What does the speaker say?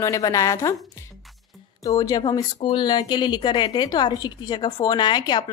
उन्होंने बनाया था। तो जब हम स्कूल के लिए निकल रहे थे तो आरुषि की टीचर का फ़ोन आया कि आप।